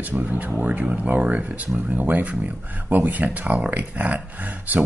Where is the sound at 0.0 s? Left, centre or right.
Right.